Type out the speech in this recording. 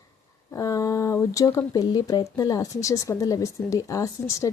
ఉద్యోగం, పెళ్లి ప్రయత్నాలు ఆశించిన స్పందన లభిస్తుంది. ఆశించిన.